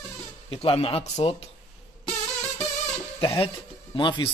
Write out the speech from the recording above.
يطلع معاك صوت، تحت ما في.